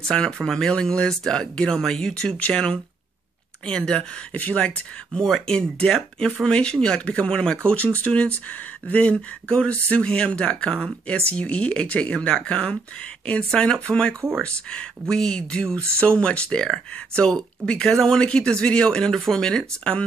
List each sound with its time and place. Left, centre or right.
0.0 s speech: centre
4.3 s speech: left
4.6 s speech: centre